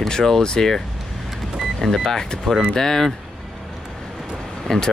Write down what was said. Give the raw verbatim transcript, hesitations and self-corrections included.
Controls here in the back to put them down. Into